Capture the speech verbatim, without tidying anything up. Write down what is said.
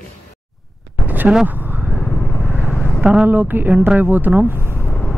చలో టనల్లోకి ఎంటర్ అయిపోతున్నాం.